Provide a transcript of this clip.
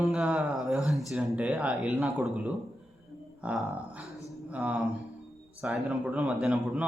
వ్యవహరించారంటే ఆ ఎల్నా కొడుకులు సాయంత్రం పూటనో మధ్యాహ్నం పూటనో.